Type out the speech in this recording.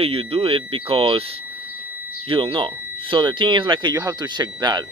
You do it because you don't know. So the thing is, like, you have to check that.